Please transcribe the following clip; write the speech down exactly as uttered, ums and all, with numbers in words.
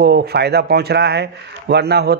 फ़ायदा पहुंच रहा है, वरना हो।